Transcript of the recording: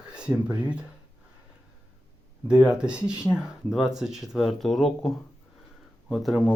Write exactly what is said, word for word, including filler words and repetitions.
Всім привіт! дев'яте січня двадцять четвертого року отримав.